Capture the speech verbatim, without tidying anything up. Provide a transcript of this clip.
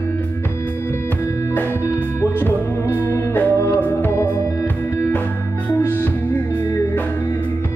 我春暖花不谢。